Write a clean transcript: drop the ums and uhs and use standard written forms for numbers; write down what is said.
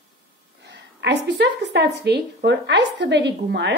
Այսպիսով կստացվի, որ այս թվերի գումարը